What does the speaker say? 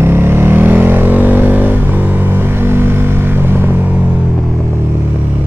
(no speech)